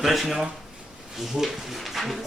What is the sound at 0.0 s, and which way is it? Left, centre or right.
Speech, centre.